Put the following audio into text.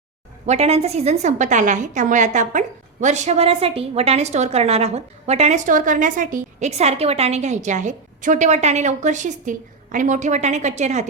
वाटाण्यांचा season संपत आला आहे, त्यामुळे आता आपण वर्षभरासाठी वाटाणे स्टोअर करणार आहोत. वाटाणे स्टोअर करण्यासाठी एकसारखे वाटाणे घ्यायचे आहेत. छोटे वाटाणे लवकर शिजतील आणि मोठे वाटाणे कच्चे राहतील.